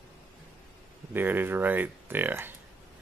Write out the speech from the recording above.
There it is right there.